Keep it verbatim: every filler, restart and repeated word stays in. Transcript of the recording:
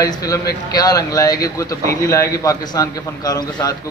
इस फिल्म में क्या रंग लाएगी, कोई तब्दीली लाएगी पाकिस्तान के फनकारों के साथ?